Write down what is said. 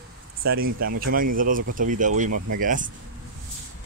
Szerintem, hogyha megnézed azokat a videóimat, meg ezt.